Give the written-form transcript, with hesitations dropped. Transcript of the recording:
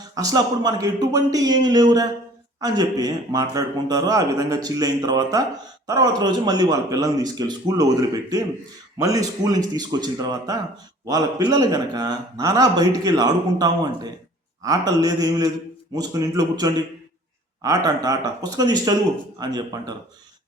అసలు అప్పుడు మనకి ఎటువంటి ఏమీ లేవురా అని చెప్పి మాట్లాడుకుంటారు. ఆ విధంగా చిల్ అయిన తర్వాత తర్వాత రోజు మళ్ళీ వాళ్ళ పిల్లల్ని తీసుకెళ్ళి స్కూల్లో వదిలిపెట్టి మళ్ళీ స్కూల్ నుంచి తీసుకొచ్చిన తర్వాత వాళ్ళ పిల్లలు కనుక నానా బయటికి వెళ్ళి ఆడుకుంటాము అంటే ఆటలు లేదు ఏమీ లేదు, మూసుకుని ఇంట్లో కూర్చోండి, ఆట అంట ఆట, పుస్తకం తీసి చదువు అని చెప్పి అంటారు.